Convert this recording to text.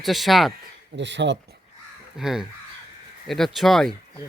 হচ্ছে 7। এটা 7। হ্যাঁ, এটা 6।